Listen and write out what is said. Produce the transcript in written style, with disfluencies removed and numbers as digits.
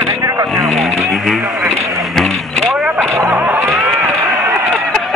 できるかっていうのも。おい、やった。